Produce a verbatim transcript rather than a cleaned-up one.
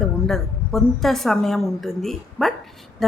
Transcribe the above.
ఉండదు, కొంత సమయం ఉంటుంది. బట్.